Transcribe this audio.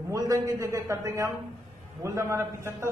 मूलधन की जगह कर देंगे हम, मूलधन हमारा 75।